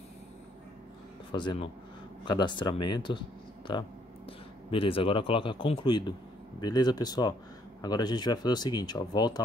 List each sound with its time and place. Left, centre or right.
1.3 s speech: centre